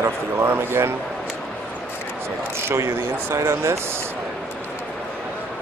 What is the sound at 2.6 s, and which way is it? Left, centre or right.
Speech, right.